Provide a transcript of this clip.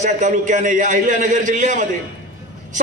तालुक्याने या अहिल्यानगर जिल्ह्यामध्ये.